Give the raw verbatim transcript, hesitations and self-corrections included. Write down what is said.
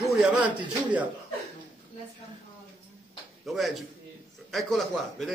Giulia, avanti, Giulia. Dov'è? Eccola qua, vedete?